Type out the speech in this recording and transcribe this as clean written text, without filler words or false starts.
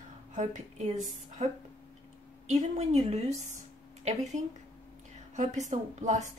Hope is hope. Even when you lose everything, hope is the last